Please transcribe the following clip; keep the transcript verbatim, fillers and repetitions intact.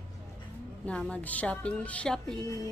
Na mag-shopping shopping.